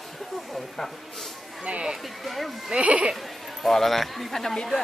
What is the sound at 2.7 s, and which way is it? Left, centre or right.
Bleat, centre.